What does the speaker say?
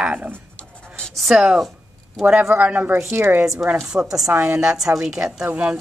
Atom. So whatever our number here is, we're going to flip the sign, and that's how we get the 1.